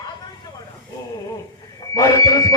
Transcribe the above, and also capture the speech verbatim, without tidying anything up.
వారు తెలుసుకో.